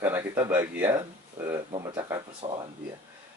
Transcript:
Karena kita bagian memecahkan persoalan dia.